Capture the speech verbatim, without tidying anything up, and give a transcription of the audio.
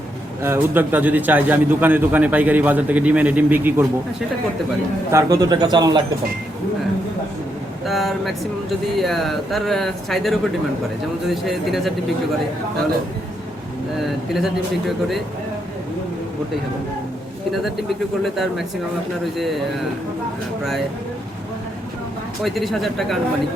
আহ, উদ্যোক্তা যদি চায় যে আমি দোকানে দোকানে পাইকারি বাজার থেকে ডিম এনে ডিম বিক্রি করব, হ্যাঁ, সেটা করতে পারে। তার কত টাকা চালান লাগতে পারে? হ্যাঁ, তার ম্যাক্সিমাম যদি আহ, তার আহ, চাহিদার উপর ডিমান্ড করে, যেমন যদি সে তিন হাজার ডিম বিক্রি করে তাহলে তিন হাজার ডিম বিক্রি করে করতেই হবে। তিন হাজার ডিম বিক্রি করলে তার ম্যাক্সিমাম আপনার ওই যে আহ, আহ, প্রায় পঁয়ত্রিশ হাজার টাকা আনুমানিক।